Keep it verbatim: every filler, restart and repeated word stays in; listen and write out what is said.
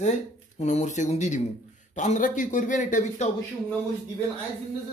হুনা মরিচ এগুন দিয়ে দিমু। তো আপনারা কি করবেন, এটা ভিতরে অবশ্যই হুনা মরিচ দিবেন। আই।